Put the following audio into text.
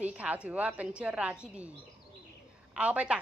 สีขาวถือว่าเป็นเชื้อราที่ดี เอาไปตาก